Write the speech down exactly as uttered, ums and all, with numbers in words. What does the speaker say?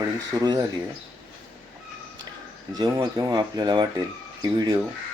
सुरू झाली आहे. जेव्हा केव्हा आपल्याला वाटेल की व्हिडिओ.